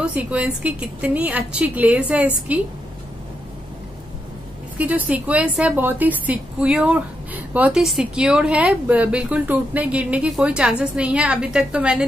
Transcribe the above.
Sequence की कितनी अच्छी ग्लेज है इसकी। इसकी जो सीक्वेंस है बहुत ही सिक्योर है, बिल्कुल टूटने गिरने की कोई चांसेस नहीं है। अभी तक तो मैंने।